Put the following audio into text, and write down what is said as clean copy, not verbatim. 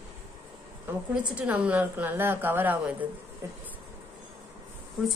நம்ம குளிச்சுட்டு நம்மளுக்கு நல்லா கவர் ஆகும். இது குளிச்சு.